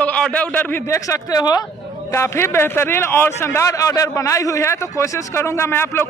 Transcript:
Order उडर भी देख सकते हो, काफ़ी बेहतरीन और शानदार ऑर्डर बनाई हुई है। तो कोशिश करूंगा मैं आप लोग।